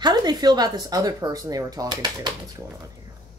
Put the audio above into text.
How did they feel about this other person they were talking to? What's going on here?